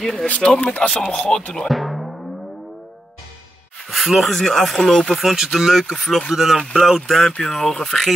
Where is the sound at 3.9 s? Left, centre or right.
Centre.